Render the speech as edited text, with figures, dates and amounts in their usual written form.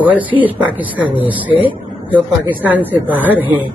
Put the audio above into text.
Overseas Pakistani से जो पाकिस्तान से बाहर हैं।